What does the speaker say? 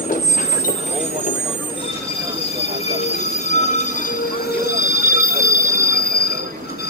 The old one is not good. It still has that.